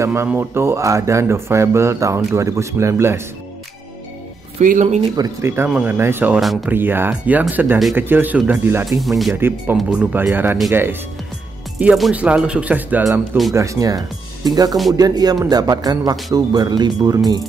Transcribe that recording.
Yamamoto ada The Fable tahun 2019. Film ini bercerita mengenai seorang pria yang sedari kecil sudah dilatih menjadi pembunuh bayaran nih guys. Ia pun selalu sukses dalam tugasnya, hingga kemudian ia mendapatkan waktu berlibur nih.